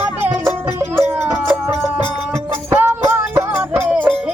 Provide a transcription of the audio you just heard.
যাবে উড়িয়া। ও মনরে।